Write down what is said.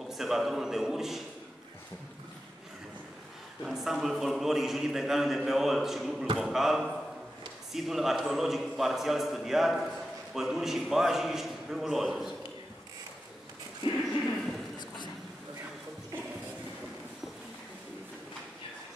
Observatorul de urși, Ansamblul folcloric Jurii Becanu de pe Olt și grupul vocal, situl arheologic parțial studiat, păduri și pajiști, râul Olt.